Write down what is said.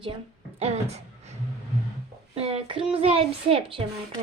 Evet. Kırmızı elbise yapacağım arkadaşlar.